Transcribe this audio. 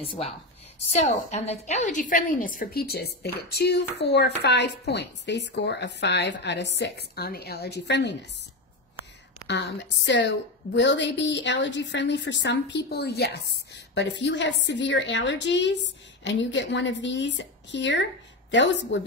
As well. So on the allergy friendliness for peaches, they get 2, 4, 5 points. They score a 5 out of 6 on the allergy friendliness. So will they be allergy friendly for some people? Yes. But if you have severe allergies and you get one of these here, those would